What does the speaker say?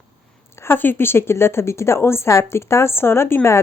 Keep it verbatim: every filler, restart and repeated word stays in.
Hafif bir şekilde tabii ki de un serptikten sonra bir